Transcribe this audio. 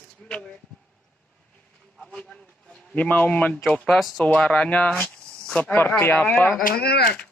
Ini mau mencoba suaranya seperti apa.